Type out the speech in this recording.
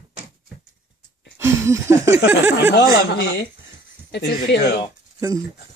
And while I'm here, It's a filly. Girl.